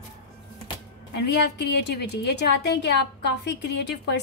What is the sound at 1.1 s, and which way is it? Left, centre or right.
A woman's voice, left.